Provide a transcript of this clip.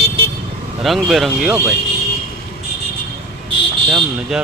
રંગબેરંગી હો ભાઈ, કેમ નજારો.